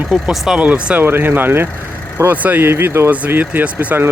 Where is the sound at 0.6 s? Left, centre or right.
Centre.